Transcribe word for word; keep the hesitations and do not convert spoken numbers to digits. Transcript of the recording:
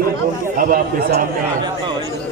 अब आपके सामने।